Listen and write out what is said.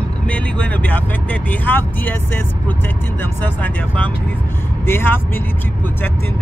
Mainly going to be affected. They have DSS protecting themselves and their families. They have military protecting.